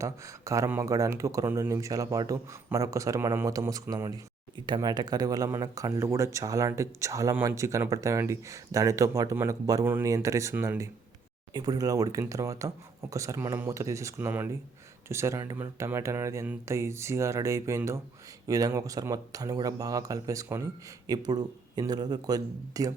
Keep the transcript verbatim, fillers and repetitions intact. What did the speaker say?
కారం మగ్గడానికి ఒక రెండు నిమిషాల పాటు మరొకసారి మనం మూత మూసుకుందామండి. ఈ టమాటా కర్రీ వల్ల మన కళ్ళు కూడా చాలా అంటే చాలా మంచిగా కనపడతాయండి. దానితో పాటు మనకు బరువును నియంత్రిస్తుందండి. ఇప్పుడు ఇలా ఉడికిన తర్వాత ఒకసారి మనం మూత తీసేసుకుందామండి. చూసారా అండి, మనకు టమాటా అనేది ఎంత ఈజీగా రెడీ అయిపోయిందో. ఈ విధంగా ఒకసారి మొత్తాన్ని కూడా బాగా కలిపేసుకొని ఇప్పుడు ఇందులోకి కొద్దిగా.